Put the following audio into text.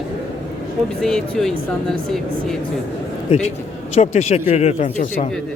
O bize yetiyor, insanların sevgisi yetiyor. Peki. Çok teşekkür ederim efendim. Çok sağ olun. Teşekkür ederim.